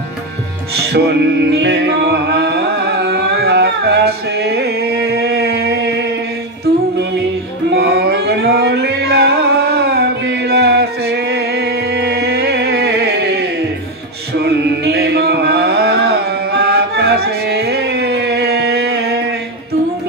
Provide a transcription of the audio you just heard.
শূন্যে মহাকাশে তুমি মগ্ন লীলা বিলাসে, শূন্যে মহাকাশে। তুমি।